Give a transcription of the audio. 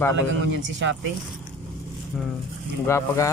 Talaga ngunyan si Shopee. Gwapo ka.